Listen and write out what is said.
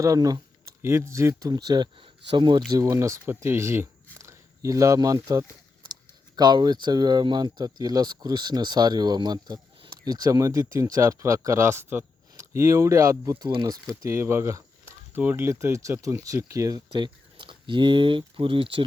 मित्रांनो, ही जी तुमच्या समोर जी वनस्पती ही, हिला मानतात कावळीचा वेळ मानतात, हिलाच कृष्ण सारिवा म्हणतात. हिच्यामध्ये 3-4 प्रकार असतात. ही एवढी अद्भुत वनस्पती आहे बघा, तोडली तर हिच्यातून चिक येते. ही पूर्वीचे.